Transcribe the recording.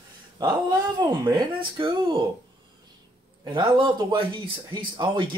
I love them, man. That's cool. And I love the way he's oh, he